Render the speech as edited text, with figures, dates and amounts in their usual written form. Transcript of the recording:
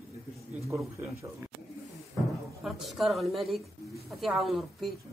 يذكروا بخير إن شاء الله. Ar tckarɣ lmalik, ad t-iɛawen Rebbi.